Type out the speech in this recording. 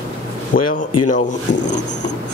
Well, you know,